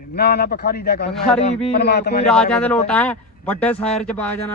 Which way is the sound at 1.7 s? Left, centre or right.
Left.